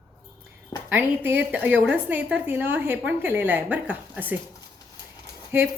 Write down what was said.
आणि ते एवढंच नाही तर तिनं हे पण केलेलं आहे बरं का, असे हे.